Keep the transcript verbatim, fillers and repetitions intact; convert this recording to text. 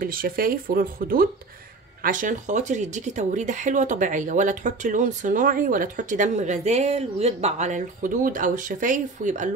للشفايف وللخدود عشان خاطر يديكي توريده حلوة طبيعية، ولا تحطي لون صناعي ولا تحطي دم غزال ويطبع على الخدود أو الشفايف ويبقى.